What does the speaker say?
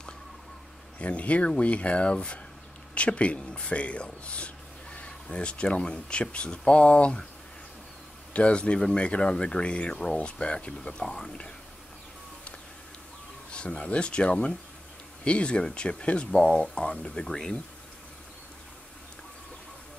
And here we have chipping fails. This gentleman chips his ball, doesn't even make it on the green, it rolls back into the pond. So now this gentleman, he's going to chip his ball onto the green.